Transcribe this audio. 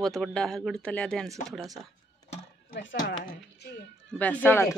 बहुत बड़ा है, गुड़ तलिया ध्यान से थोड़ा सा। भैंसा वाला है। भैंसा वाला।